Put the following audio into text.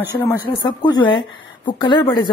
माशाल्लाह माशाल्लाह सबको जो है वो कलर बड़े।